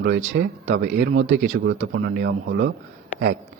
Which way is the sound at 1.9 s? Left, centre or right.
Right.